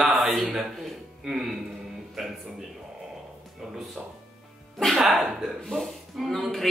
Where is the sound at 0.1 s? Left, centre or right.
Centre.